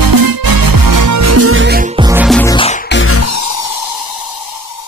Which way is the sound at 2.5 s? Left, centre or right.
Centre.